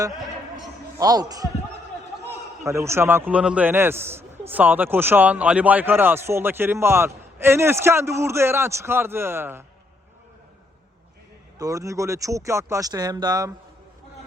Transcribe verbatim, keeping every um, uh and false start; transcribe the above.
Out. Kale vuruşu hemen kullanıldı Enes. Sağda koşan Ali Baykara. Solda Kerim var. Enes kendi vurdu. Eren çıkardı. Dördüncü gole çok yaklaştı Hemdem.